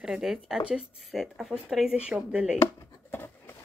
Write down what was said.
Credeți, acest set a fost 38 de lei.